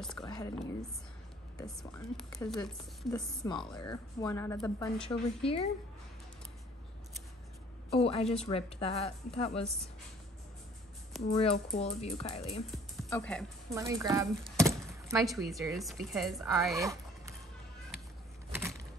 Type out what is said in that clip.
Just go ahead and use this one because it's the smaller one out of the bunch over here. Oh, I just ripped that. That was real cool of you, Kylie. Okay, let me grab my tweezers because I